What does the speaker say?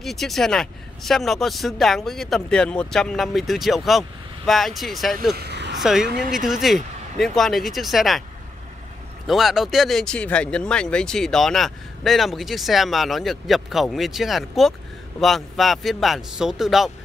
Cái chiếc xe này xem nó có xứng đáng với cái tầm tiền 154 triệu không, và anh chị sẽ được sở hữu những cái thứ gì liên quan đến cái chiếc xe này. Đúng không ạ? Đầu tiên thì anh chị phải nhấn mạnh với anh chị đó là đây là một cái chiếc xe mà nó nhập khẩu nguyên chiếc Hàn Quốc. Vâng, và phiên bản số tự động.